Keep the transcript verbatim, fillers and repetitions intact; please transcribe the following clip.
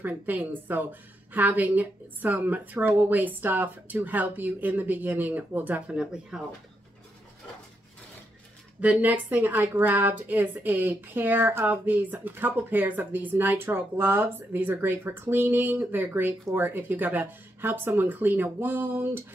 Things. So having some throwaway stuff to help you in the beginning will definitely help. The next thing I grabbed is a pair of these, a couple pairs of these nitrile gloves. These are great for cleaning. They're great for if you gotta help someone clean a wound.